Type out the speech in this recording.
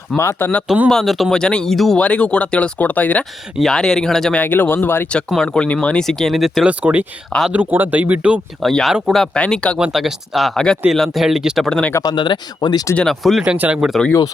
ಮಾತನ್ನು ತುಂಬ ಅಂದ್ರೆ ತುಂಬ ಜನ ಇದುವರೆಗೂ ಕೂಡ ತಿಳಿಸ್ಕೊಡ್ತಾ ಇದ್ದೀರಾ. ಯಾರ್ಯಾರಿಗೆ ಹಣ ಜಮೆ ಆಗಿಲ್ಲ, ಒಂದು ಬಾರಿ ಚೆಕ್ ಮಾಡ್ಕೊಳ್ಳಿ, ನಿಮ್ಮ ಅನಿಸಿಕೆ ಏನಿದೆ ತಿಳಿಸ್ಕೊಡಿ. ಆದರೂ ಕೂಡ ದಯವಿಟ್ಟು ಯಾರು ಕೂಡ ಪ್ಯಾನಿಕ್ ಆಗುವಂಥ ಅಗತ್ಯ ಇಲ್ಲ ಅಂತ ಹೇಳಲಿಕ್ಕೆ ಇಷ್ಟಪಡ್ತೇನೆ. ಯಾಕಪ್ಪ ಅಂತಂದರೆ ಒಂದಿಷ್ಟು ಜನ ಫುಲ್ ಟೆನ್ಷನ್ ಆಗಿಬಿಡ್ತಾರೆ, ಅಯ್ಯೋ.